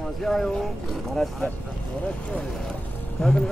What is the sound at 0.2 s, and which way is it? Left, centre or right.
Speech, centre.